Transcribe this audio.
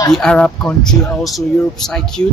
The Arab country, also Europe circuit.